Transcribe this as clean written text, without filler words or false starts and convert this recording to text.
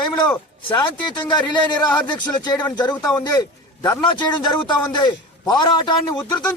టైంలో శాంతియుతంగా రిలే నిరాహార దీక్షలు చేయడం జరుగుతూ ఉంది, ధర్నా చేయడం జరుగుతూ ఉంది. పోరాటాన్ని ఉధృతం.